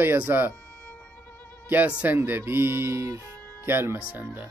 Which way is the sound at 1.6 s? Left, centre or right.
Right.